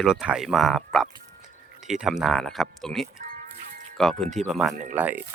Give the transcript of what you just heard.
รถไถมาปรับ ที่ทำนานะครับ ตรงนี้ ก็พื้นที่ประมาณ1ไร่